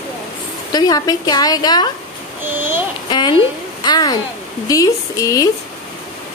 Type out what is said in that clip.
तो यहाँ पे क्या आएगा? N, an. This is.